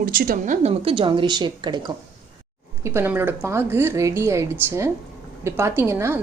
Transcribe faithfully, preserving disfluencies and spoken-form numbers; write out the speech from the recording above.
முடிச்சிட்டோம்னா நமக்கு ஜாங்கிரி ஷேப் கிடைக்கும். இப்போ நம்மளோட பாகு ரெடி ஆயிடுச்சு. இப்படி பார்த்தீங்கன்னா.